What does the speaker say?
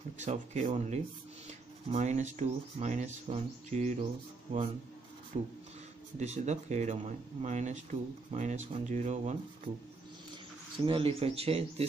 X of k only, -2, -1, 0, 1, 2. This is the k domain, -2, -1, 0, 1, 2. Similarly, if I change this